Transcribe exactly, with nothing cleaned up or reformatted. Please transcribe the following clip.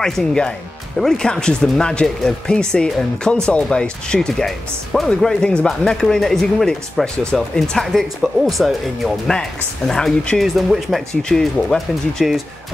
Fighting game. It really captures the magic of P C and console-based shooter games. One of the great things about Mech Arena is you can really express yourself in tactics, but also in your mechs, and how you choose them, which mechs you choose, what weapons you choose.